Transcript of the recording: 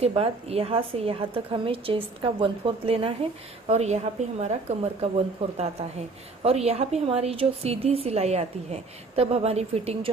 के बाद यहाँ से यहाँ तक हमें चेस्ट का 1/4 लेना है और यहाँ पे हमारा कमर का 1/4 आता है। और यहाँ पे हमारी जो सीधी सिलाई आती है तब हमारी फिटिंग जो